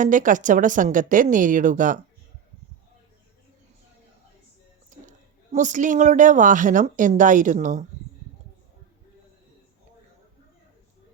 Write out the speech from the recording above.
കച്ചവട സംഘത്തെ നേരിടുക. മുസ്ലിങ്ങളുടെ വാഹനം എന്തായിരുന്നു?